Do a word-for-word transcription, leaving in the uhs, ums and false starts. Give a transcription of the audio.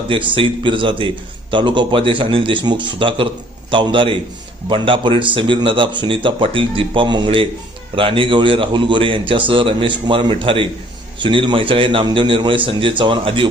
अध्यक्ष सईद पिरजाते, तालुका उपाध्यक्ष अनिल देशमुख, सुधाकर तावदारे, बंडा परीट, समीर नदाफ, सुनीता पाटील, दीपा मंगळे, राणी गवळे, राहुल गोरे यांच्यासह रमेश कुमार मिठारे, सुनील मैचाळे, नामदेव निर्मळे, संजय चव्हाण आदी.